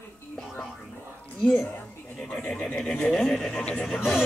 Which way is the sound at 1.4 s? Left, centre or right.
Left.